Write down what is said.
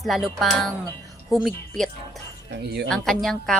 Lalo pang humigpit ang kanyang kapit.